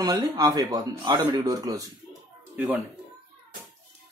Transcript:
మళ్ళీ ఆఫ్ అయిపోతుంది, automatic door close. ఇదిగోండి.